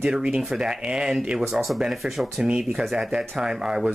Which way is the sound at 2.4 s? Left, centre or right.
Centre.